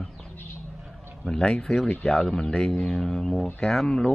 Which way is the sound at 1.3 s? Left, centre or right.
Centre.